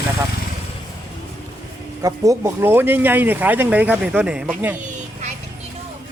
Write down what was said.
นะครับ กระปุกบักโหลใหญ่ๆนี่ขายจังไดครับนี่ตัวนี้บักเนี่ย ขายเป็นกิโล